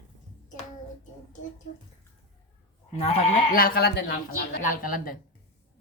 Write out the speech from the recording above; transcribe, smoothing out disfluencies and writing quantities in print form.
না থাকলে? লাল কালার দেন, লাল কালার, লাল কালার দেন।